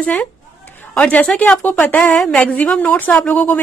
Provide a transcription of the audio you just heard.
हैं। और जैसा कि आपको पता है, मैक्सिमम नोट्स आप लोगों को।